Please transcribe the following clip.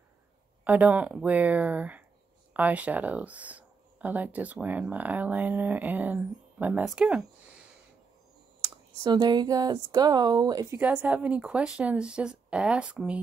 I don't wear eyeshadows. I like just wearing my eyeliner and my mascara. So there you guys go. If you guys have any questions, just ask me.